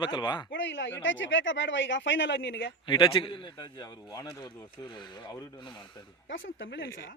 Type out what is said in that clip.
ಬೇಕಲ್ವಾ? ಕೊಡು. ಇಲ್ಲ, ಇಟಾಚಿ ಬೇಕಾ ಬೇಡವಾ ಈಗ ಫೈನಲ್ ಆಗಿ ನಿನಗೆ? ಇಟಾಚಿ. ಅವರು ಓನರ್ ಅವ್ರದ್ದು, ಹೊಸೂರು ಅವರು, ಅವ್ರಿಗೂ ಮಾತಾಡಿ. ಯಾವ ತಮಿಳನ್ಸ?